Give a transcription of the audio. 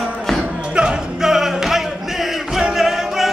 Thunder, lightning, wind and rain.